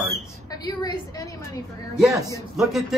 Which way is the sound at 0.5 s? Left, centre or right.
Centre.